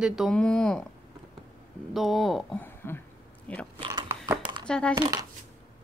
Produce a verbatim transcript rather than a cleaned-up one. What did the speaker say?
근데 너무 너 이렇게. 자, 다시.